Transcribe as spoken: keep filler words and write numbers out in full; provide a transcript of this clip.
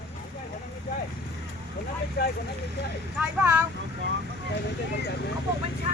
คนนั้นไม่ใช่ คนนั้นไม่ใช่ คนนั้นไม่ใช่ ใช่เปล่า ใช่ไม่ใช่คนจัดนะ เขาบอกไม่ใช่